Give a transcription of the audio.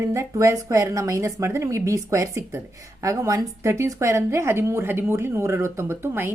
12 ಸ್ಕ್ವೇರ್ನ minus ಮಾಡಿದ್ರೆ ನಿಮಗೆ B square ಸಿಗ್ತದೆ. ಆಗ 1 13 ಸ್ಕ್ವೇರ್ ಅಂದರೆ 13, 13ಲಿ 169.